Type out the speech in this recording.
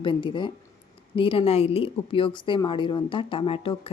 ಬಂದಿದೆ. ನೀರನ್ನು ಇಲ್ಲಿ ಉಪಯೋಗಿಸದೆ ಮಾಡಿರುವಂಥ ಟೊಮ್ಯಾಟೊ.